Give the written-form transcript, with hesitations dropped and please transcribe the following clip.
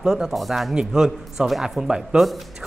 Plus nó tỏ ra nhỉnh hơn so với iPhone 7 Plus.